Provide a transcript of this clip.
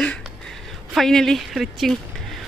Finally reaching.